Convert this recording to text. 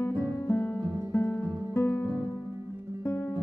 (no speech)